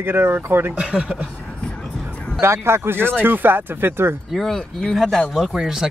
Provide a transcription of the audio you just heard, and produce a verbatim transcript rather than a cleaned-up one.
Get a recording. Backpack was just like, too fat to fit through. You're you had that look where you're just like,